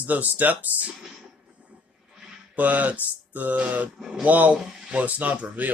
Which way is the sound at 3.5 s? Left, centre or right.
Right.